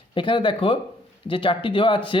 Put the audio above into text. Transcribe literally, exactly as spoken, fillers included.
এখানে দেখো যে চারটি দেওয়া আছে।